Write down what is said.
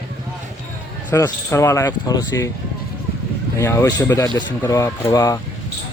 સરસ ફરવાલાયક સ્થળો છે. અહીંયા અવશ્ય બધા દર્શન કરવા, ફરવા.